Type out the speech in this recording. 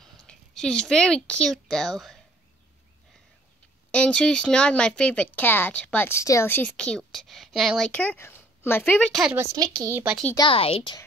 She's very cute though. And she's not my favorite cat, but still, she's cute. And I like her. My favorite cat was Mickey, but he died.